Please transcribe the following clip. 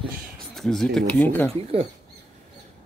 Esquisito aqui, hein, cara. Aqui, cara.